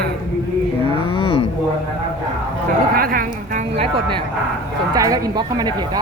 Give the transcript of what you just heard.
อืม แต่ลูกค้าทางไลฟ์สดเนี่ย สนใจก็ inbox เข้ามาในเพจได้